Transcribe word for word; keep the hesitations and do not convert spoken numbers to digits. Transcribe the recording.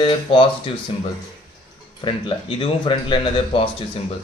Positive simple ஃப்ரண்ட்டில், இதுவும் ஃப்ரண்ட்டில் என்னது? Positive symbol.